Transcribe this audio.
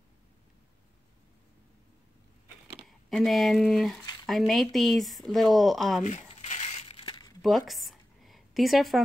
And then I made these little books. These are from